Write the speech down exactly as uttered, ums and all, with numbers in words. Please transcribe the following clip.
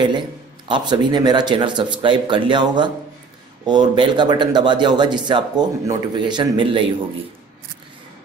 पहले आप सभी ने मेरा चैनल सब्सक्राइब कर लिया होगा और बेल का बटन दबा दिया होगा, जिससे आपको नोटिफिकेशन मिल रही होगी।